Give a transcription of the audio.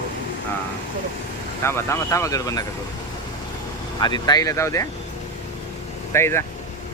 हां, थांबा थांबा थांबा, गडबड नका करू. आधी ताईला जाऊ द्या. ताई जा.